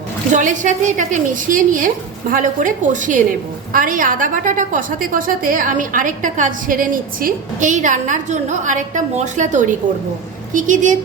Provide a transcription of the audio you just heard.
জলের সাথে এটাকে মিশিয়ে নিয়ে ভালো করে কষিয়ে নেব। আর এই আদা বাটাটা কষাতে কষাতে আমি আরেকটা কাজ সেরে নিচ্ছি। এই রান্নার জন্য আরেকটা মশলা তৈরি করব। কি কি দিয়ে